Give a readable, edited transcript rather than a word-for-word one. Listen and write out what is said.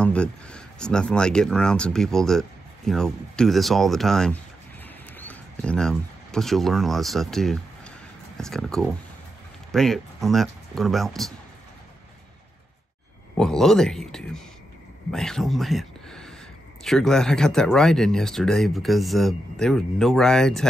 But it's nothing like getting around some people that, you know, do this all the time. And plus you'll learn a lot of stuff too. That's kind of cool. But anyway, on that, I'm gonna bounce. Well, hello there, YouTube. Man, oh man. Sure glad I got that ride in yesterday because there were no rides.